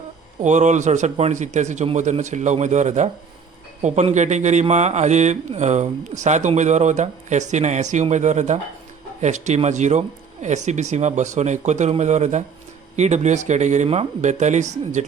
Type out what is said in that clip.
Overall 67.8774ના છેલ્લા ઉમેદવાર હતા. ઓપન કેટેગરીમાં આજે સાત ઉમેદવારો હતા. એસસીના 80 ઉમેદવાર હતા, એસટીમાં 0, એસઈબીસીમાં 271 ઉમેદવાર હતા, ઈડબ્લ્યુએસ કેટેગરીમાં 42 જેટલા.